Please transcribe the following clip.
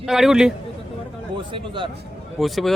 गाडी कुठली? भोसे.